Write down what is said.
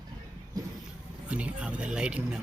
અને આ બધા લાઇટિંગના.